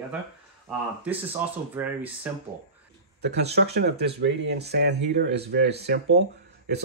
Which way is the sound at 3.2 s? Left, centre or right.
Right.